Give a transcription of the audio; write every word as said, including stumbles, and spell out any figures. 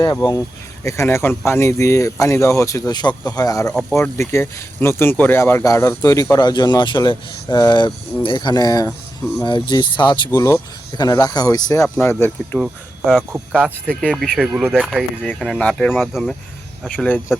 এবং এখানে এখন পানি দিয়ে পানি দেওয়া হচ্ছে যাতে শক্ত হয়। আর অপর দিকে নতুন করে আবার গার্ডার তৈরি করার জন্য আসলে এখানে যে সাঁচগুলো এখানে রাখা হয়েছে, আপনাদেরকে একটু খুব কাছ থেকে বিষয়গুলো দেখাই যে এখানে নাটের মাধ্যমে আসলে।